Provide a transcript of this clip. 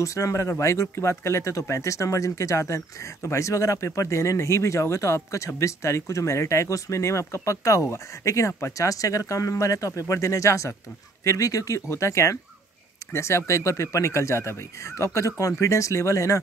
दूसरा नंबर अगर Y group की बात कर लेते हैं तो 35 नंबर जिनके जाते हैं। तो भाई साहब अगर आप पेपर देने नहीं भी जाओगे तो आपका 26 तारीख को जो मेरिट आएगा उसमें नेम आपका पक्का होगा। लेकिन आप 50 से अगर कम नंबर है तो आप पेपर देने जा सकते हो फिर भी, क्योंकि होता क्या है, जैसे आपका एक बार पेपर निकल जाता है भाई, तो आपका जो कॉन्फिडेंस लेवल है ना।